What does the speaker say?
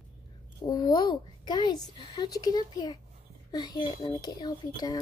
Whoa, guys, how'd you get up here? Here, let me help you down.